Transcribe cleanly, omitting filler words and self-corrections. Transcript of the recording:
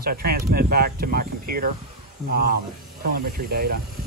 So I transmit back to my computer telemetry data.